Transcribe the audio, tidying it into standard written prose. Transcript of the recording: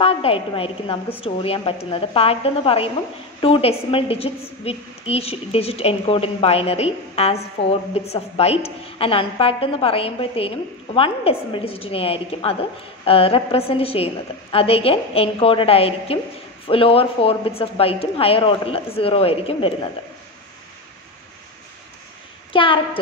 Packed ആയിട്ടുമായിരിക്കും നമുക്ക് store ചെയ്യാൻ പറ്റുന്നത്. പാക്ഡ് എന്ന് പറയുമ്പം 2 decimal digits with each digit encode in binary as 4 bits of byte, and unpacked എന്ന് പറയുമ്പോഴത്തേനും 1 ഡെസിമൽ ഡിജിറ്റിനെ ആയിരിക്കും അത് റെപ്രസെൻറ്റ് ചെയ്യുന്നത്. അത് അഗൈൻ എൻകോഡഡ് ആയിരിക്കും, lower 4 bits of ബൈറ്റും higher ഓർഡറിൽ 0 ആയിരിക്കും വരുന്നത്. ക്യാരക്ടേഴ്സ്.